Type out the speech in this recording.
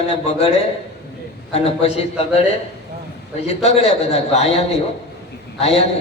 અને બગડે અને પછી તગડે, પછી તગડે બધા. અહીંયા નહીં હો, અહીંયા નહીં.